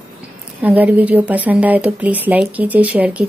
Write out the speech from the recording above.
अगर वीडियो पसंद आए तो प्लीज़ लाइक कीजिए, शेयर कीजिए।